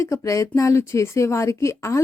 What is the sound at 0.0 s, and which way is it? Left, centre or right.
Speech, left.